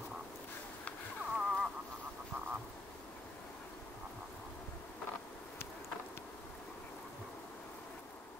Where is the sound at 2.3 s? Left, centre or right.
Centre.